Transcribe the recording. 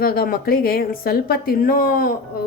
ಇವಾಗ ಮಕ್ಕಳಿಗೆ ಸ್ವಲ್ಪ ತಿನ್ನೋ.